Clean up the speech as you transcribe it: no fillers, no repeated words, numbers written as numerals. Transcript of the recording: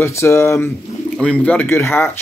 But I mean, we've had a good hatch.